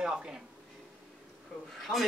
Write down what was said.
Playoff game. How many?